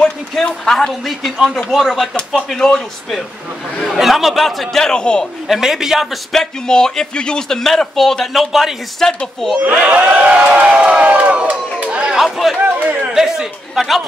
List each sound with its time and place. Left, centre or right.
0.5 s a man's voice: centre
5.5 s a man's voice: centre
6.3 s speech: centre
9.0 s speech: centre
9.9 s speech: right
11.8 s chatter: right
12.2 s a man's voice: centre
12.6 s chatter: right
13.0 s a man's voice: centre